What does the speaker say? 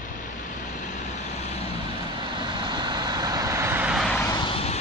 (no speech)